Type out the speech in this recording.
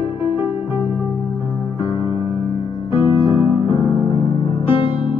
(no speech)